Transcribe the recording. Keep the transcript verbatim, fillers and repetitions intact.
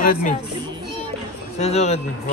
Trente. seize heures trente.